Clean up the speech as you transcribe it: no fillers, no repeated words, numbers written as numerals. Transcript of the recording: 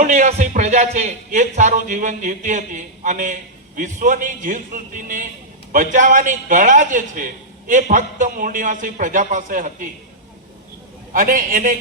નિવાસી પ્રજા છે એ જ સારું જીવન જીવતી હતી અને વિશ્વની જીવસૃષ્ટિને બચાવવાની કળા જે છે એ ફક્ત મૂળ નિવાસી પ્રજા પાસે હતી અને એને.